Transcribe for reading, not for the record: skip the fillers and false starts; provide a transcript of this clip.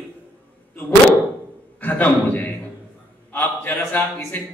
तो वो खत्म हो जाएगा। आप जरा सा इसे।